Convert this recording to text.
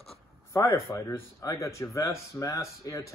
Firefighters, I got your vests, masks, air